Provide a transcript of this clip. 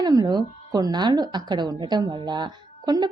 కొన్నాళ్ళు అక్కడ ఉండటం వల్ల కొండ.